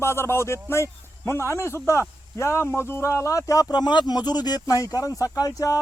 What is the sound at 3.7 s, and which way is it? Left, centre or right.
Speech, left.